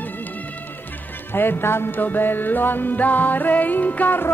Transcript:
È tanto bello andare in carrozza.